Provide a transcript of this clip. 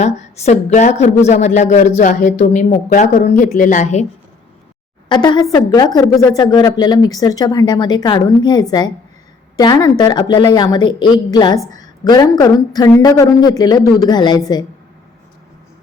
सगळा खरबुजामधला गर जो आहे तो मी मोकळा करून घेतलेला आहे. आता हा सगळा खरबुजाचा गर आपल्याला मिक्सरच्या भांड्यामध्ये काढून घ्यायचा आहे. त्यानंतर आपल्याला यामध्ये एक ग्लास गरम करून थंड करून घेतलेलं दूध घालायचं आहे.